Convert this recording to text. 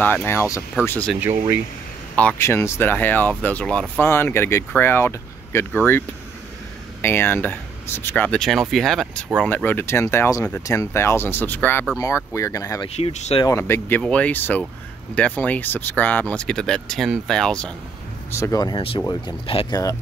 Buy It Nows of purses and jewelry auctions that I have. Those are a lot of fun. Got a good crowd, good group, and subscribe to the channel if you haven't. We're on that road to 10,000. At the 10,000 subscriber mark, we are going to have a huge sale and a big giveaway, so definitely subscribe and let's get to that 10,000. So go in here and see what we can pack up.